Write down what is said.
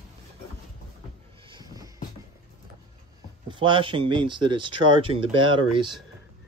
The flashing means that it's charging the batteries.